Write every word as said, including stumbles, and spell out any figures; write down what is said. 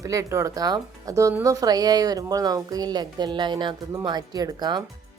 ഇട്ട് കൊടുക്കാം. അതൊന്ന് ഫ്രൈ ആയി വരുമ്പോൾ നമുക്ക് ഈ ലെഗെല്ലാം അതിനകത്തുനിന്ന് മാറ്റിയെടുക്കാം.